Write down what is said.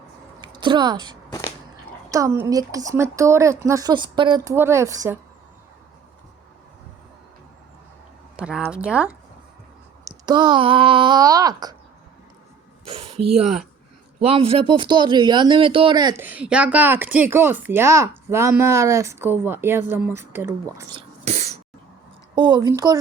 Траш. Там якийсь метеорит на щось перетворився. Правда? Так. Я вам вже повторюю, я не метеорит, я Кактикус, я замаскирувався. О, він каже.